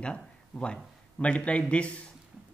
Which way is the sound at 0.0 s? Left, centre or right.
Left.